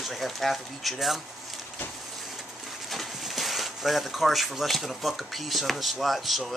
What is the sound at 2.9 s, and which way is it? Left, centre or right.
Speech, centre.